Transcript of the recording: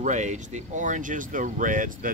Rage, the oranges, the reds, the